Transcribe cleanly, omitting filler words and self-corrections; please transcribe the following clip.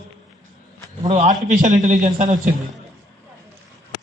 ఇప్పుడు artificial intelligence అని వచ్చింది.